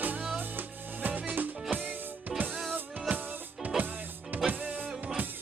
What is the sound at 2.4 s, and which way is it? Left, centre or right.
Music, right.